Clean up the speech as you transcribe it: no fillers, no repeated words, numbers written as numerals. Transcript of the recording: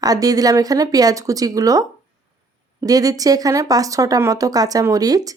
আর দিয়ে দিলাম এখানে পেঁয়াজ কুচিগুলো। দিয়ে দিচ্ছি এখানে 5-6টা মতো কাঁচামরিচ।